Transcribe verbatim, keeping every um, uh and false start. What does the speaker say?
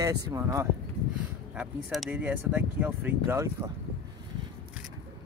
S, mano, ó. A pinça dele é essa daqui, ó, o freio hidráulico, ó.